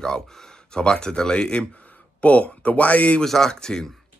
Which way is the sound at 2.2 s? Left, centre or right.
Left.